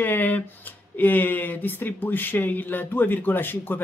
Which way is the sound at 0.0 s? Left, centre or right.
Left.